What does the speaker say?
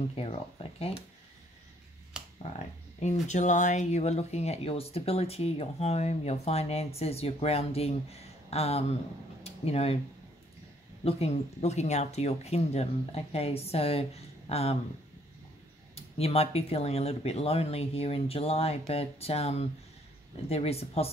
Care of, okay? Right. In July, you were looking at your stability, your home, your finances, your grounding, you know, looking after your kingdom, okay? So you might be feeling a little bit lonely here in July, but there is a possibility.